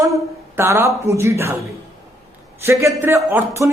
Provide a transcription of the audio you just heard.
তারা পুঁজি ঢালবে। সেক্ষেত্রে অর্থনীতি।